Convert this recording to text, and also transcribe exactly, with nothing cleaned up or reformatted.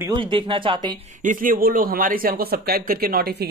Videos देखना चाहते हैं, इसलिए वो लोग हमारे चैनल को सब्सक्राइब करके नोटिफिकेशन।